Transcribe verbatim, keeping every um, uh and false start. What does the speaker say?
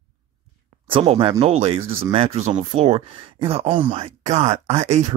Some of them have no legs, just a mattress on the floor. You're like, oh my God, I ate her.